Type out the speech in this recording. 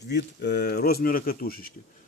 Від розміру катушечки.